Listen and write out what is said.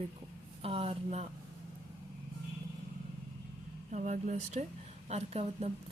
ಆರ್ನ. ಯಾವಾಗಲೂ ಅಷ್ಟೇ, ಅರ್ಕಾವತ್ನ.